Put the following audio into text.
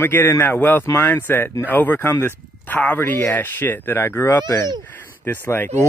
I'm gonna get in that wealth mindset and overcome this poverty ass shit that I grew up in. This like,